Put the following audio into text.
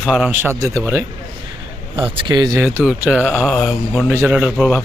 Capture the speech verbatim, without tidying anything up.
ফারহান সাত যেতে পারে। আজকে যেহেতু একটা ঘূর্ণিঝড়ের প্রভাব।